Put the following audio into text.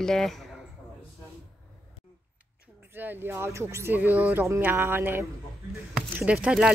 Çok güzel ya. Çok seviyorum yani. Şu defterler.